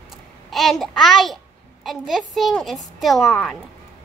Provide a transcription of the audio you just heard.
And this thing is still on.